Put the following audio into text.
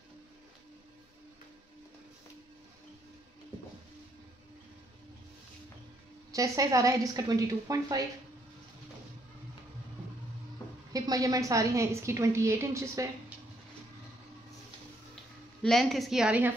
Chest size आ रहा है जिसका 22.5। हिप मेजरमेंट्स आ रही हैं इसकी 28 इंचेस है। लेंथ इसकी आ रही है।